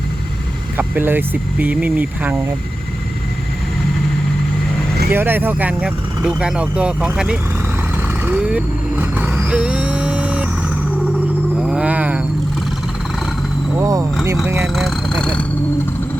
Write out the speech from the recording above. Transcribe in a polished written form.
ขับไปเลย 10 ปีไม่มีพังครับ เที่ยวได้เท่ากันครับ ดูการออกตัวของคันนี้ อืด อืด โอ้นิ่มเหมือนกันครับ